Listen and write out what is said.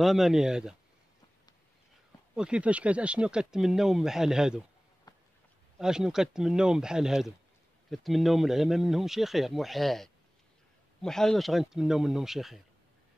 برلماني هذا. وكيفاش اشنو كتمناو بحال هادو؟ اشنو كتمناو بحال هادو؟ كتمناو من العلماء منهم شي خير؟ محال، محال واش غنتمناو منهم شي خير.